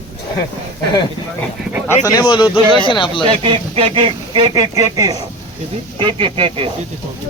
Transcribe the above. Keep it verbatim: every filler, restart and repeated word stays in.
असं नाही बोलू, दूरदर्शन आहे आपलं. तेहतीस, तेहतीस, तेहतीस, तेहतीस, तेहतीस, तेहतीस.